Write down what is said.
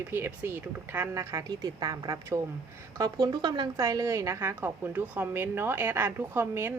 PFC ทุกๆท่านนะคะ ที่ติดตามรับชม ขอบคุณทุกกำลังใจเลยนะคะ ขอบคุณทุกคอมเมนต์เนาะแอดอ่านทุกคอมเมนต์